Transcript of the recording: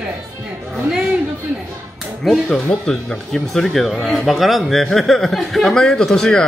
らいですね。5年、6年。もっともっとなんか気もするけどな、わからんね。あんまり言うと年が。